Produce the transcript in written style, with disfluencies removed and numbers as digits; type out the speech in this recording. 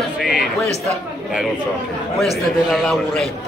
Questa è della Lauretta.